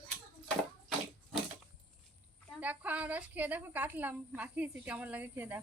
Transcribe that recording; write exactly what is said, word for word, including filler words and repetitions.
দেখো আনারস খেয়ে দেখো, কাটলাম, মাখিয়েছি, কেমন লাগে খেয়ে দেখো।